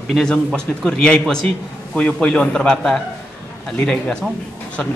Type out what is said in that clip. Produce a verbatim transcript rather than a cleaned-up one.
विनयजङ बस्नेतको रिहाइपछिको यो पहिलो अन्तर्वार्ता लिइरहेका छौँ।